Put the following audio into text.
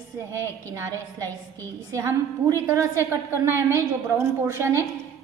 है किनारे स्लाइस की, इसे हम पूरी तरह से कट करना है हमें, जो ब्राउन पोर्शन है।